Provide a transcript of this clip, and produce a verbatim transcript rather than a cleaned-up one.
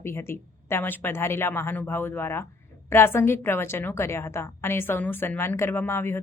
આપી હતી. તેમજ પધારેલા મહાનુભાવો દ્વારા પ્રાસંગિક પ્રવચનો કર્યા હતા અને સૌનું સન્માન કરવામાં આવ્યું હતું.